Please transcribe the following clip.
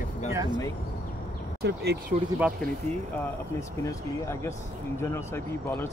Forgot to make. सिर्फ एक छोटी सी बात करनी थी अपने स्पिनर्स के लिए। I guess in general सभी बॉलर्स।